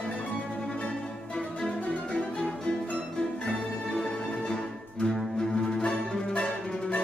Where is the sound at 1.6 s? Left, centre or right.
Centre.